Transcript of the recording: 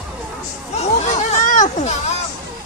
Okay na!